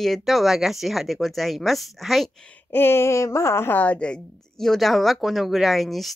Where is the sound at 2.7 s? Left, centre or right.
Left.